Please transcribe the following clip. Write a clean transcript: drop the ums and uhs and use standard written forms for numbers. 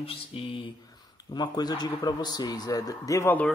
E uma coisa eu digo para vocês, dê valor.